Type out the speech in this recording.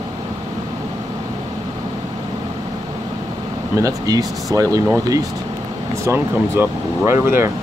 I mean, that's east, slightly northeast. The sun comes up right over there.